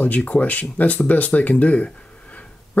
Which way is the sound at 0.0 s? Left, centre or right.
Left.